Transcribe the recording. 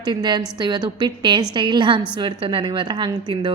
ತಿಂದೆ ಅನಿಸ್ತು. ಇವತ್ತು ಉಪ್ಪಿಟ್ಟು ಟೇಸ್ಟೇ ಇಲ್ಲ ಅನ್ಸ್ಬಿಡ್ತು ನನಗೆ ಮಾತ್ರ, ಹಂಗೆ ತಿಂದು.